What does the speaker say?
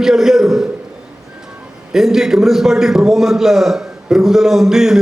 అడిగారు, ఏంటి communist party ప్రభావం అట్లా పెరుగుదల ఉంది?